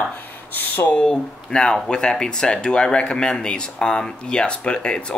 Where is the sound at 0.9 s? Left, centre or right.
Centre.